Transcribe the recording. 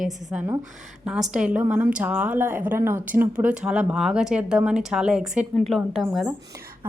చేసేసాను. నా స్టైల్లో మనం చాలా ఎవరన్నా వచ్చినప్పుడు చాలా బాగా చేద్దామని చాలా ఎక్సైట్మెంట్లో ఉంటాం కదా.